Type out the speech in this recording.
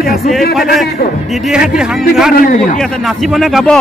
আছে। এইফালে দিদিহঁতি সাংঘাতিক ফূৰ্তি আছে, নাচিব নে গাব?